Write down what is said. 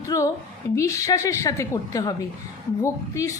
বিশ্বাসের সাথে করতে হবে, ভক্তি।